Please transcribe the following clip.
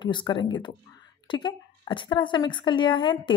Use करेंगे तो, ठीक है। अच्छी तरह से मिक्स कर लिया है।